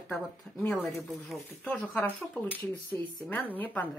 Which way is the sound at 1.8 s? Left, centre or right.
Left.